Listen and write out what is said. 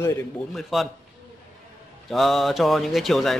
Đến 40 phân cho những cái chiều dài.